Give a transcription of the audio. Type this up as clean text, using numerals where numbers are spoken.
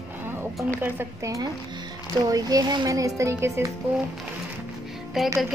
Open कर सकते हैं। तो ये है, मैंने इस तरीके से इसको तय करके।